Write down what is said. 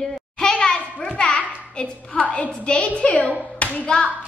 Hey guys, we're back. It's day 2. We got